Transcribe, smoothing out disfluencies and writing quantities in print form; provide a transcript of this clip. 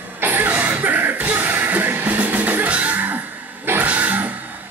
Set me free!